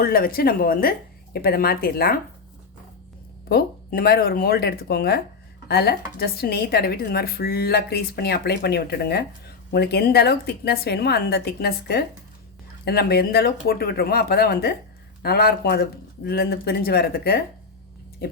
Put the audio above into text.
மோல்டில் வச்சு நம்ம வந்து இப்போ இதை மாற்றிடலாம். இப்போது இந்த மாதிரி ஒரு மோல்டு எடுத்துக்கோங்க. அதில் ஜஸ்ட் நெய் தடவிட்டு இந்த மாதிரி ஃபுல்லாக க்ரீஸ் பண்ணி அப்ளை பண்ணி விட்டுடுங்க. உங்களுக்கு எந்த அளவுக்கு திக்னஸ் வேணுமோ அந்த திக்னஸ்க்கு நம்ம எந்த அளவுக்கு போட்டு விட்டுறோமோ அப்போ தான் வந்து நல்லாயிருக்கும் அது இதுலேருந்து பிரிஞ்சு வர்றதுக்கு.